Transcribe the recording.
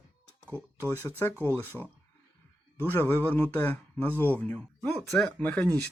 То ось оце колесо дуже вивернуте назовню. Ну, це механічне.